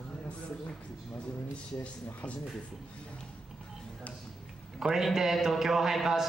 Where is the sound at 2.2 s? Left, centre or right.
Left.